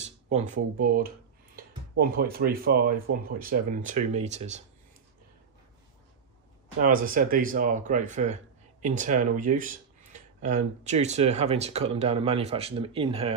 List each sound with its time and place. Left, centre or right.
0.0 s speech: centre
6.8 s speech: right